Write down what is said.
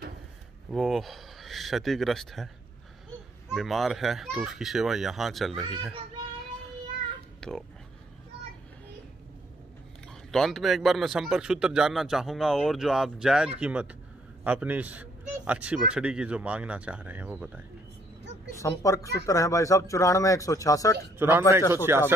वो क्षतिग्रस्त है, बीमार है, तो उसकी सेवा यहाँ चल रही है। तो अंत में एक बार मैं संपर्क सूत्र जानना चाहूँगा, और जो आप जायज़ कीमत अपनी इस अच्छी बछड़ी की जो मांगना चाह रहे हैं वो बताएं। संपर्क सूत्र है भाई साहब 94 166 94 166।